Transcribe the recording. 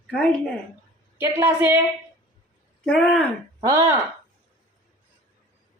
કઈ લે. કેટલા છે? ત્રણ. હા.